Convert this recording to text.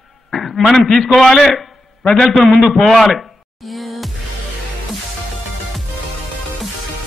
మనం తీసుకోవాలి, ప్రజలతో ముందుకు పోవాలి.